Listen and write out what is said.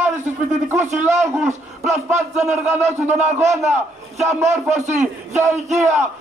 Στους φοιτητικούς συλλόγους προσπάθησαν να οργανώσουν τον αγώνα για μόρφωση, για υγεία.